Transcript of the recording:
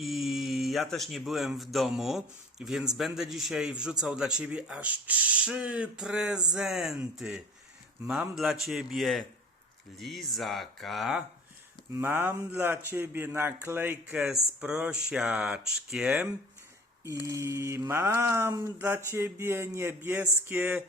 I ja też nie byłem w domu, więc będę dzisiaj wrzucał dla ciebie aż trzy prezenty. Mam dla ciebie lizaka, mam dla ciebie naklejkę z prosiaczkiem i mam dla ciebie niebieskie.